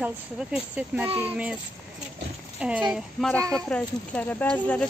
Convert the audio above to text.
Çalışırıq heç etmədiyimiz maraqlı prazniklərə. Bəziləri.